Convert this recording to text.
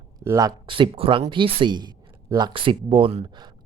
หลัก10ครั้งที่ 4 หลัก10บน